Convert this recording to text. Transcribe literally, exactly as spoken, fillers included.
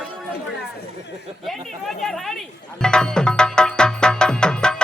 ஏண்டி ரோஜா ராணி?